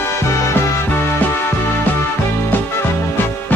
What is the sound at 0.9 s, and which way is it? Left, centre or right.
Music, left.